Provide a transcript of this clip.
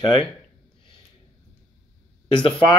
Okay? Is the fire